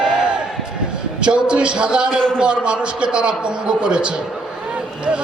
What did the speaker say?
34,000-এর উপর মানুষকে তারা পঙ্গু করেছে।